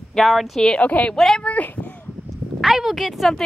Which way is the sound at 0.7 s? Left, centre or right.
Left.